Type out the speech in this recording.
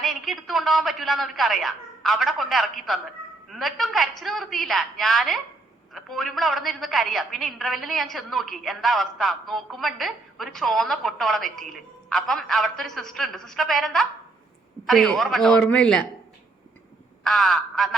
എനിക്ക് എടുത്തു കൊണ്ടുപോകാൻ പറ്റൂലെന്ന് അവർക്കറിയാം. അവിടെ കൊണ്ട് ഇറക്കി തന്ന്. എന്നിട്ടും കരച്ചിൽ നിർത്തിയില്ല. ഞാന് പോരുമ്പോൾ അവിടെ നിന്ന് ഇരുന്ന് കരയാ. പിന്നെ ഇന്റർവെല്ലിൽ ഞാൻ ചെന്ന് നോക്കി എന്താ അവസ്ഥ. നോക്കുമ്പോണ്ട് ഒരു ചോന്ന പൊട്ടോളെ നെറ്റിയില്. അപ്പം അവിടുത്തെ ഒരു സിസ്റ്റർ ഉണ്ട്. സിസ്റ്റർ പേരെന്താ അറിയോ? ഓർമ്മ? ഓർമ്മയില്ല. ആ.